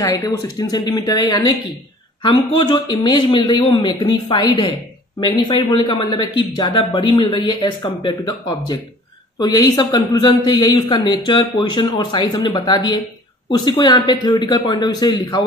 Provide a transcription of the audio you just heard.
Height है वो 16 centimetre है, यानी कि हमको जो इमेज मिल रही है वो मैग्नीफाइड है। मैग्नीफाइड बोलने का मतलब है कि ज्यादा बड़ी मिल रही है as compare to the object. तो यही सब कंक्लूजन थे, यही उसका नेचर, पोजीशन और साइज हमने बता दिए। उसी को यहाँ पे theoretical point of view से लिखा हुआ।